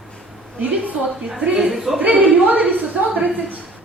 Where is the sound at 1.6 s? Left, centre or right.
Centre.